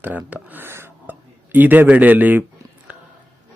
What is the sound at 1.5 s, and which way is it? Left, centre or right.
Speech, right.